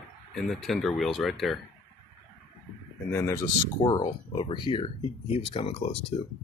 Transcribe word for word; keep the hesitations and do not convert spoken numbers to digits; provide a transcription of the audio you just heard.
In the tinder wheels right there. And then there's a squirrel over here. He, he was coming close too.